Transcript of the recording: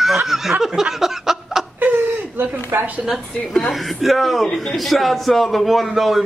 Looking fresh in that suit, man. Yo, shouts out the one and only.